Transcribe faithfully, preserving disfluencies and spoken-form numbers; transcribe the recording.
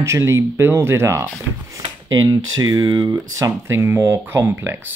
Gradually build it up into something more complex.